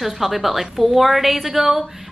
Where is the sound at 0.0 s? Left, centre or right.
Centre.